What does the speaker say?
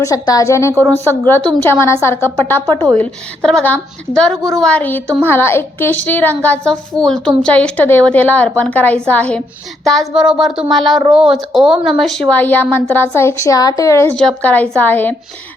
शकता, जेणेकरून सगळं तुमच्या मनासारखं पटापट होईल. तर बघा, दर गुरुवारी तुम्हाला एक केशरी रंगाचं फूल तुमच्या इष्टदेवतेला अर्पण करायचं आहे. त्याचबरोबर तुम्हाला रोज ओम नमः शिवाय या मंत्राचा 108 वेळेस जप करायचा आहे.